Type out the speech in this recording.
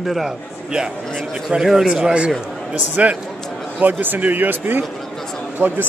It out. Yeah, I mean, the credit card Here it is right here. This is it. Plug this into a USB. Plug this.